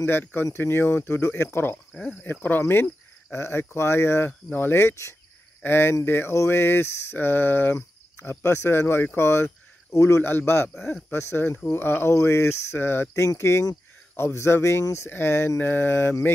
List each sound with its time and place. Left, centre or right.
0.0 s speech: left
4.3 s speech: left
5.6 s speech: left